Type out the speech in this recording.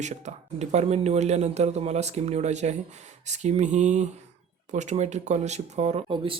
शकता. डिपार्टमेंट निवडल्यानंतर तुम्हाला स्कीम निवडायची आहे. Scheme he Post Matric Scholarship for OBC.